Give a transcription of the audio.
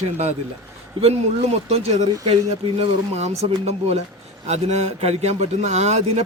ഉണ്ടാകത്തില്ല. ഇവൻ മുള്ളു മൊത്തം ചെതറി കഴിഞ്ഞാൽ പിന്നെ വെറും മാംസപിണ്ഡം പോലെ അതിനെ കഴിക്കാൻ പറ്റുന്ന അതിനെ.